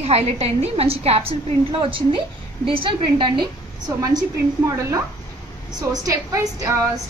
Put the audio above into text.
Highlight అయింది. మంచి capsule print లో వచ్చింది, డిజిటల్ ప్రింట్ అండి. సో మంచి ప్రింట్ మోడల్లో so step by